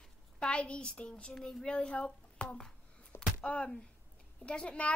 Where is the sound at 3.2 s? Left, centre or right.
Left.